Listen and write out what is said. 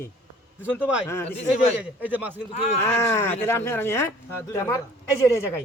দিছেন তো ভাই? হ্যাঁ, দিছি। এই যে মাছ কিন্তু খেয়ে গেছে। হ্যাঁ, তাহলে আপনি আর আমি, হ্যাঁ। হ্যাঁ, দুজনে। আমার এই যে এই জায়গায়।